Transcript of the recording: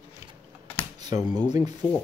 So moving forward.